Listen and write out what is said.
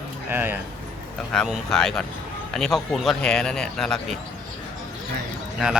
เออต้องหามุมขายก่อน อันนี้พ่อคูณก็แท้นะเนี่ย น่ารักดี ใช่ น่ารัก